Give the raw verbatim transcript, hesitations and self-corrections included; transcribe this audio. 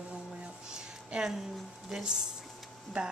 And this bag.